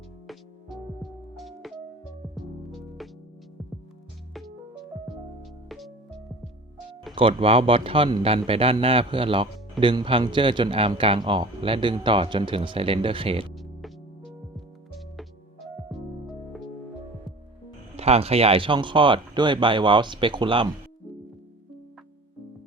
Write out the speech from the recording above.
กด valve button ดันไปด้านหน้าเพื่อล็อก ดึง plunger จน arm กางออก และดึงต่อจนถึง cylinder case ถ่างขยายช่องคลอดด้วย bivalve speculum